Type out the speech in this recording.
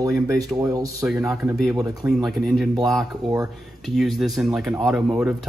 Petroleum-based oils, so you're not going to be able to clean like an engine block or to use this in like an automotive